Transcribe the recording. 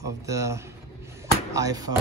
of the iPhone.